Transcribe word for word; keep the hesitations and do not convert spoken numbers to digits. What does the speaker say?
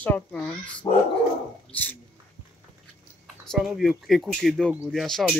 Shout now, smoke. So no be a, a cook a dog, they are shout.